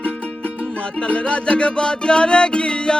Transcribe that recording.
মাতাল রাজাকে বাজারে গিয়া।